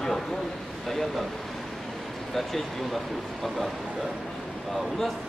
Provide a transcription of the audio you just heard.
Делать? Ну, он постоянно сообщать, где он находится, показывает, да. А у нас